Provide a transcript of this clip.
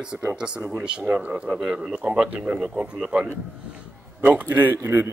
C'est un test révolutionnaire à travers le combat qu'il mène contre le palu. Donc il est.